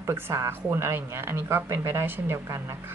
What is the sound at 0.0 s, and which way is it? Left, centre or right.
A woman's voice, right.